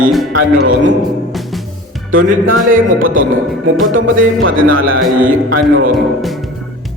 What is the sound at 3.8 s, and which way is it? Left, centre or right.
Music, right.